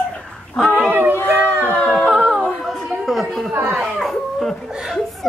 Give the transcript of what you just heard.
Oh, 2:35.